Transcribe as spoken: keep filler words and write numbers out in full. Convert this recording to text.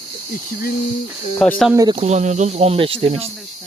iki bin, e, Kaçtan beri kullanıyordunuz? on beş demiş.